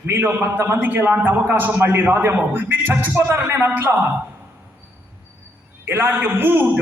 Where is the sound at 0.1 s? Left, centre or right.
Right.